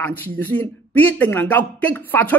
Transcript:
前線，必定能夠激發出。